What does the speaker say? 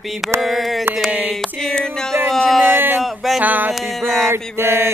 Happy birthday, dear Noah. Benjamin. Happy birthday.